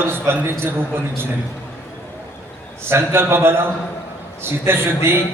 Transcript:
స్పందించి రూపొందించినవి. సంకల్ప బలం, చిత్తశుద్ధి.